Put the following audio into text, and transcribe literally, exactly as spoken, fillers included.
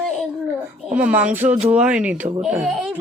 এগুলো। ওমা, মাংস ধোয়া হয়নি তো গোটা। এই।